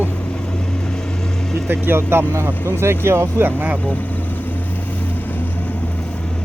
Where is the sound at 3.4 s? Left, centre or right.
Right.